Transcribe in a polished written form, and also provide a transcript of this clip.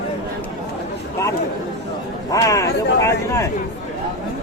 হ্যাঁ, আছে না।